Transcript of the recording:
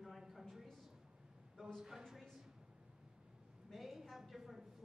Nine countries. Those countries may have different